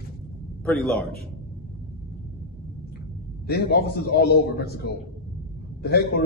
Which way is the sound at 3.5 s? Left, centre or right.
Left.